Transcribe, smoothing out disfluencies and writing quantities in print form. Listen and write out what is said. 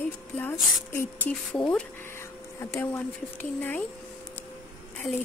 Plus 84, आता है 159।